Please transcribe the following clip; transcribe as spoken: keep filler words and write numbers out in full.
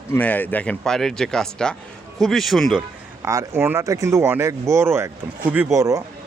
দেখেন পাড়ের যে কাজটা খুবই সুন্দর। আর ওড়নাটা কিন্তু অনেক বড়, একদম খুবই বড়।